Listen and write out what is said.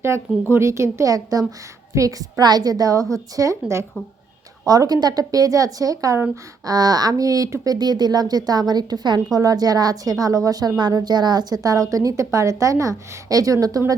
ঘড়ি কিন্তু একদম ফিক্সড প্রাইজে দেওয়া হচ্ছে। দেখো ওরও কিন্তু একটা পেজ আছে, কারণ আমি ইউটিউবে দিয়ে দিলাম যেহেতু আমার একটু ফ্যান ফলোয়ার যারা আছে, ভালোবাসার মানুষ যারা আছে তারাও তো নিতে পারে, তাই না? এই জন্য তোমরা।